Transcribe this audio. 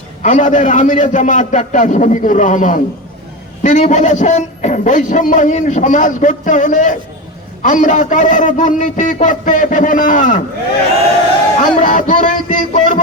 আমাদের আমিরে জামাত ডাক্তার শফিকুর রহমান তিনি বলেছেন, বৈষম্যহীন সমাজ গড়তে হলে আমরা কারোর দুর্নীতি করতে দেব না, আমরা দুর্নীতি করব।